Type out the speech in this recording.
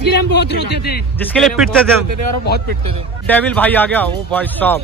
हम बहुत रोते थे, जिसके लिए पिटते थे हम और बहुत पिटते थे। डेविल भाई आ गया, वो भाई साहब।